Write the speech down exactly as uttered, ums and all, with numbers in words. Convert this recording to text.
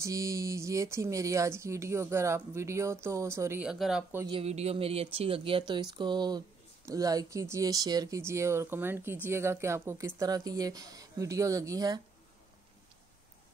जी ये थी मेरी आज की वीडियो। अगर आप वीडियो तो सॉरी अगर आपको ये वीडियो मेरी अच्छी लगी है तो इसको लाइक कीजिए, शेयर कीजिए और कमेंट कीजिएगा कि आपको किस तरह की ये वीडियो लगी है।